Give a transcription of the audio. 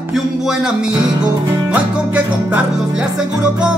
Y un buen amigo, no hay con qué comprarlos, le aseguro.